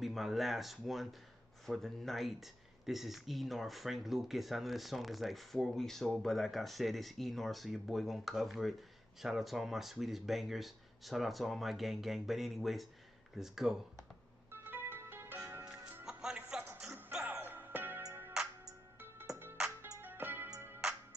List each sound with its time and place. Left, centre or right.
0.0 s speech: centre
14.5 s music: right
16.1 s music: centre; by 18.0 s right
20.0 s music: right